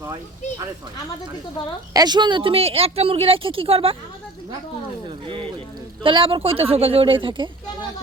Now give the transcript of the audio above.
এই শোনো, তুমি একটা মুরগি রাখে কি করবা? তাহলে আবার কইতেছো যে ওটাই থাকে।